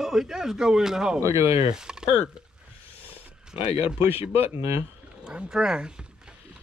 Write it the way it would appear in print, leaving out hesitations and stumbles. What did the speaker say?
Oh, it does go in the hole. Look at there. Perfect. Now you got to push your button now. I'm trying.